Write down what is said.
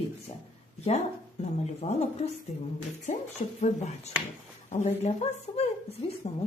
Дивіться, я намалювала простим олівцем, щоб ви бачили. Але для вас ви, звісно, можете.